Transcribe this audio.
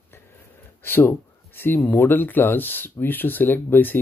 So see, modal class we used to select by